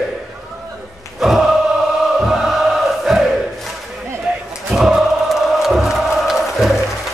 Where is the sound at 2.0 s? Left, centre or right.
Centre.